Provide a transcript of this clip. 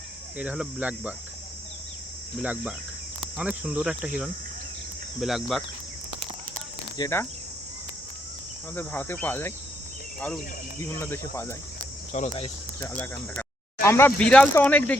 এটা হলো ব্ল্যাক বাক। ব্ল্যাক বাক অনেক সুন্দর একটা হিরণ, ব্ল্যাক বাক, যেটা আমাদের ভারতেও পাওয়া যায়, আরও বিভিন্ন দেশে পাওয়া যায়। চলো গাইস, যা দেখা। আমরা বিড়াল তো অনেক দেখি।